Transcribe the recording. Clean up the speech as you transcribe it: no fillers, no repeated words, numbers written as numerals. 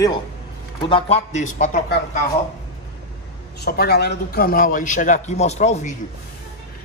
Ó. Vou dar 4 desses pra trocar no carro, ó. Só pra galera do canal aí chegar aqui e mostrar o vídeo.